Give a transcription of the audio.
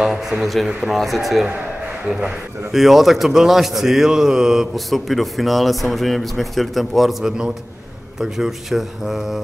Samozřejmě pro nás je cíl výhra. Jo, tak to byl náš cíl, postoupit do finále, samozřejmě bychom chtěli ten pohár zvednout, takže určitě.